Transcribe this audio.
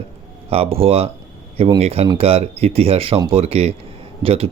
আবহাওয়া এবং এখানকার ইতিহাস সম্পর্কে যতটুকু।